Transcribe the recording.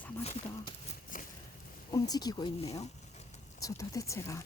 사마귀가 움직이고 있네요. 저 도대체가.